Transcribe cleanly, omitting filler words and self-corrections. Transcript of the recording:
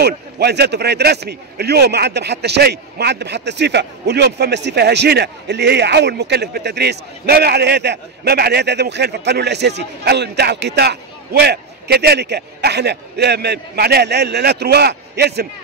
وانزلته في رائد رسمي. اليوم ما عندهم حتى شيء، ما عندهم حتى صفة، واليوم فما صفة هجينه اللي هي عون مكلف بالتدريس. ما معنى هذا؟ ما معنى هذا؟ هذا مخالف القانون الأساسي نتاع القطاع. وكذلك إحنا معناها l'A3 يلزم.